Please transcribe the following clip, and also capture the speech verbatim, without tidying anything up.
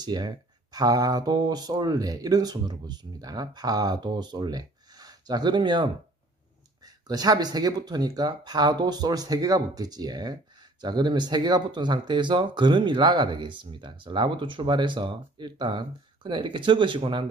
예. 파도, 솔, 레 이런 순으로 붙습니다. 파도, 솔, 레. 자, 그러면 그 샵이 세 개 붙으니까 파도, 솔 세 개가 붙겠지. 예. 자, 그러면 세 개가 붙은 상태에서 근음이 라가 되겠습니다. 그래서 라부터 출발해서 일단 그냥 이렇게 적으시고 난.